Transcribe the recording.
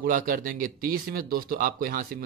गुणा कर देंगे 30 में। दोस्तों आपको यहाँ से।